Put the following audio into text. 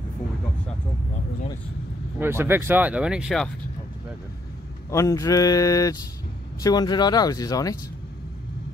Before we got sat up, that was on it. Well, it's a big site though, isn't it, Shaft? 100, 200 odd houses on it.